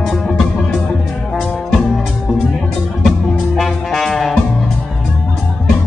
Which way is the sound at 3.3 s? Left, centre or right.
Centre.